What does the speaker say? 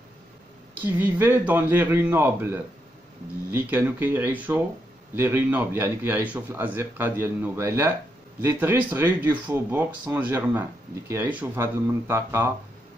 Qui vivaient dans les rues nobles، اللي كانوا كيعيشوا les rues nobles، يعني كيعيشوا في الأزقة ديال النبلاء. Les tristes rues du faubourg Saint-Germain، اللي كيعيشوا في هذه المنطقة.